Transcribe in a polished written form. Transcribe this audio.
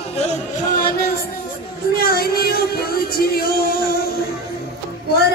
خانس میانیو بُجریو۔